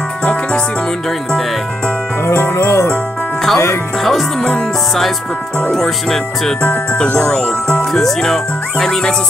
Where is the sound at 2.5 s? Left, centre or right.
Left.